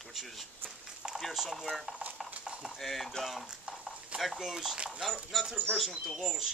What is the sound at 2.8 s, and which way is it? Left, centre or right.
A man's voice, centre.